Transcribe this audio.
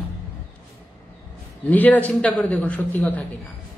নিজেরা চিন্তা করে দেখুন সত্যি কথা কিনা।